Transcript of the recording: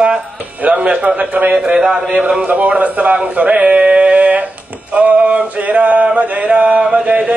ఇదం విష్ణుచక్రమే త్రేదాన్వేపదం తపోణమస్తవాం సురే. ఓం శ్రీరామ జయ రామ జయ జయ.